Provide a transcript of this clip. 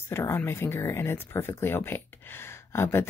that are on my finger, and it's perfectly opaque. But